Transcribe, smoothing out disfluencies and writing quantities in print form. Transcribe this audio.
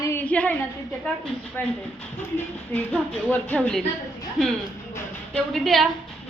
ही आहे ना, ती त्या काकींची पॅन्ट आहे, ती झोपे वर ठेवलेली. तेवढी द्या.